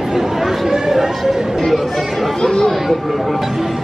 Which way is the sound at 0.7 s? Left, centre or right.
Centre.